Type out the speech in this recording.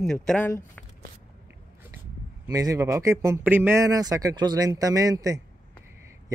Neutral. Me dice mi papá: "Ok, pon primera, saca el clutch lentamente".